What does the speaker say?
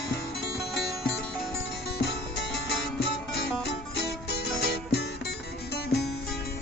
(no speech)